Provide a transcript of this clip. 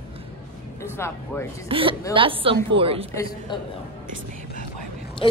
It's not porridge. It's oatmeal. That's some porridge. It's oatmeal. It's made by white people.